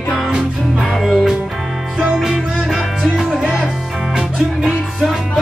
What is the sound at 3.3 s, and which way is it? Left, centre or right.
Music, centre.